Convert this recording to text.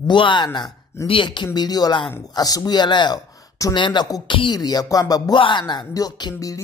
Bwana ndiye kimbilio langu. Asubuhi ya leo tunaenda kukiri ya kwamba Bwana ndio kimbilio.